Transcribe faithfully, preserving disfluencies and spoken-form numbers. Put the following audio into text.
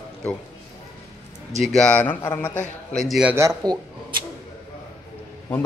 Tuh. Jiga non aranna teh lain jiga garpu.